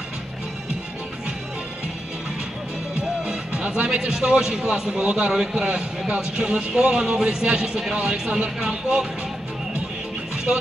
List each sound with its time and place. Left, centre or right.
3.0 s speech: right
10.3 s music: centre